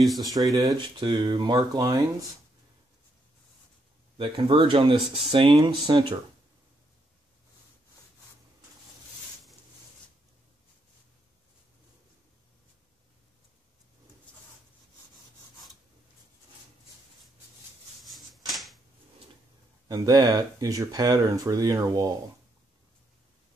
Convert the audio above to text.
Use the straight edge to mark lines that converge on this same center. And that is your pattern for the inner wall.